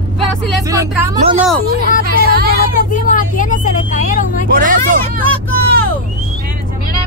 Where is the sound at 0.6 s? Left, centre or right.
Centre.